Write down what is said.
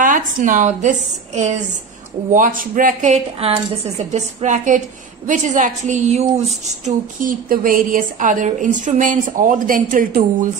Now this is watch bracket and this is the disc bracket, which is actually used to keep the various other instruments or the dental tools.